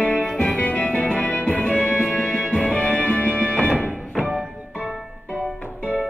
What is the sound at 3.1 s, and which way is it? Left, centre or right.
Music, right.